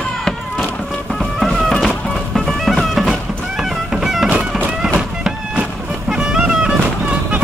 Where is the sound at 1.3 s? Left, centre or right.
Centre.